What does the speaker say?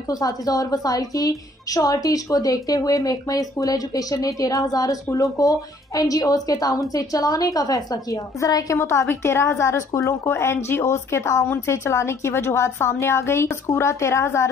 असातिज़ा और वसाइल की शॉर्टेज को देखते हुए महकमा स्कूल एजुकेशन ने 13,000 स्कूलों को NGOs के तआवुन से चलाने का फैसला किया। ज़राए के मुताबिक 13,000 स्कूलों को NGOs के तआवुन से चलाने की वजूहात सामने आ गई। मज़कूरा 13,000।